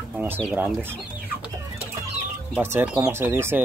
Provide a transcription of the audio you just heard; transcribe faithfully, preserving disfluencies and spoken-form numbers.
Van a ser grandes. Va a ser, como se dice,